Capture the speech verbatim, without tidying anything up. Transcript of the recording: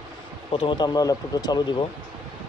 প্রথমত আমরা ল্যাপটপটা চালু দিব।